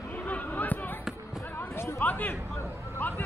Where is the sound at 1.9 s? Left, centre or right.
Left.